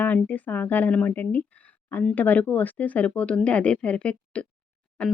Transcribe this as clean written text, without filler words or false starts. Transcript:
అంటే సాగాలన్నమాట అండి. అంతవరకు వస్తే సరిపోతుంది, అదే పర్ఫెక్ట్.